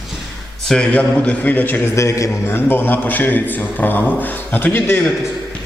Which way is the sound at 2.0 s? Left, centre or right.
Left.